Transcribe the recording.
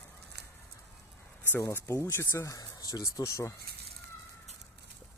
Все у нас вийде через те, що.